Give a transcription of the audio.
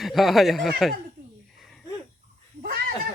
হয় হয়।